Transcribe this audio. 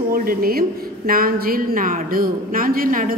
Old name Nanjil Nadu. Nanjil Nadu.